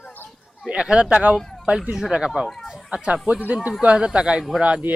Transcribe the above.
1000 টাকা পাইলে 300 টাকা পাও। আচ্ছা, প্রতিদিন তুমি কয় হাজার টাকায় ঘোড়া দিয়ে?